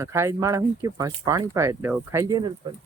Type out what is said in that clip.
ખાઈ માણસ શું કે પાણી પાય એટલે હવે ખાઈ લે ને.